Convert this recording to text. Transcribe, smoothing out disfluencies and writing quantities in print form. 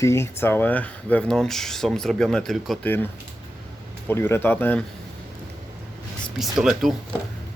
Całe wewnątrz są zrobione tylko tym poliuretanem z pistoletu.